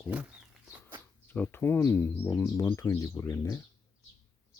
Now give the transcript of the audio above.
저 통은 뭔 통인지 모르겠네.